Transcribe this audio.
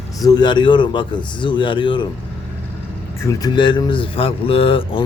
Sizi uyarıyorum, bakın sizi uyarıyorum. Kültürlerimiz farklı.